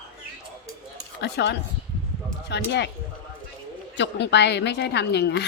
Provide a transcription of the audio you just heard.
เอาช้อน ช้อนแยก จกลงไป ไม่ใช่ทำอย่างนั้น